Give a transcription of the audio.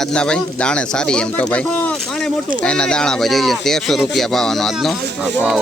આજના ભાઈ દાણે સારી એમ તો ભાઈ. એના દાણા ભાઈ જોઈ લો, 1300 રૂપિયા ભાવવાનો આજનો આ ભાવ.